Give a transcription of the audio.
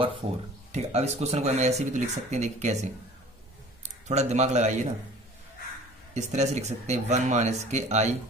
4। ठीक है, अब इस क्वेश्चन को हम ऐसे भी तो लिख सकते हैं, देखिए कैसे, थोड़ा दिमाग लगाइए ना, इस तरह से लिख सकते हैं 1 माइनस के आई।